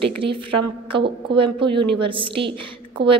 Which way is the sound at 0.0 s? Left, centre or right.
Centre.